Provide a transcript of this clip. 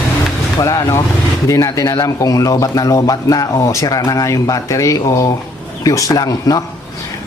Wala, no? Hindi natin alam kung lobat na lobat na o sira na nga yung battery o fuse lang, no?